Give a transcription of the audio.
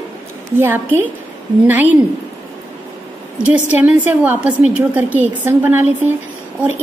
ये आपके 9 जो स्टेमेन्स है वो आपस में जुड़ करके एक संग बना लेते हैं और।